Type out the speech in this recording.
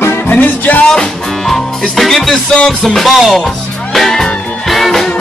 And his job is to give this song some balls.